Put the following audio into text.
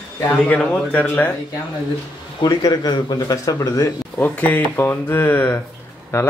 இன்னைக்கு என்னமோ தெரில, குளிக்கிறதுக்கு கொஞ்சம் கஷ்டப்படுது. ஓகே, இப்போ வந்து நல்லா.